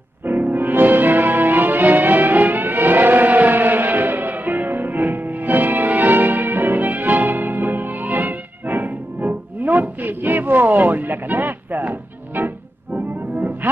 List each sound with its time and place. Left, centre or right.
0.2 s music: right